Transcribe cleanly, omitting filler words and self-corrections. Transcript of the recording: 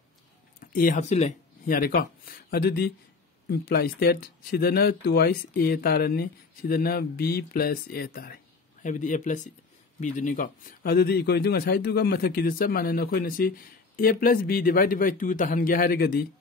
A ꯍꯥꯞꯆꯤꯜꯂꯦ, ꯌꯥꯔꯦꯀꯣ? ꯑꯗꯨꯗꯤ implies that ꯁꯤꯗꯅ twice A ꯇꯥꯔꯅꯤ, ꯁꯤꯗꯅ B plus A ꯇꯥꯔꯦ, ꯍꯥꯏꯕꯗꯤ A plus B ꯗꯨꯅꯤꯀꯣ꯫ ꯑꯗꯨꯗꯤ ꯏꯀ꯭ꯋꯦꯜ ꯇꯨ ꯉꯁꯥꯏꯗꯨꯒ ꯃꯊꯛꯀꯤꯗꯨ ꯆꯞ ꯃꯥꯟꯅꯅ ꯑꯩꯈꯣꯏꯅ ꯁꯤ A plus B divided by 2 ꯇꯥꯍꯟꯒꯦ ꯍꯥꯏꯔꯒꯗꯤ।